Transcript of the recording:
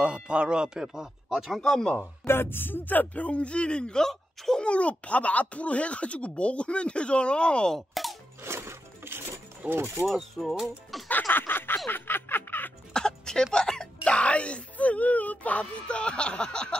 아, 바로 앞에 밥. 아, 잠깐만. 나 진짜 병신인가? 총으로 밥 앞으로 해가지고 먹으면 되잖아. 오, 좋았어. 아, 제발. 나이스 밥이다.